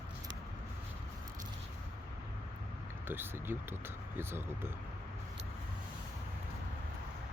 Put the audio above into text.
Хтось сидів тут і загубив.